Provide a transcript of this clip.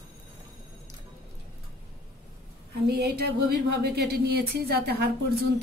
আমি এইটা গভীরভাবে কেটে নিয়েছি যাতে হাড় পর্যন্ত।